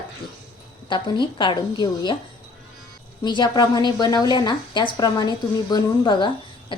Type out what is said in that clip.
आता आपण हे काढून घेऊया. मी ज्याप्रमाणे बनवल्या ना त्याचप्रमाणे तुम्ही बनवून बघा.